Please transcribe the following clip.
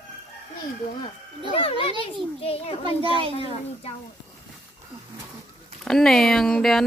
Ni hidung ah. Panjainya. Aneh yang dia.